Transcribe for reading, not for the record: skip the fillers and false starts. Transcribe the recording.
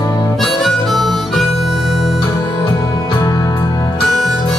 (no speech)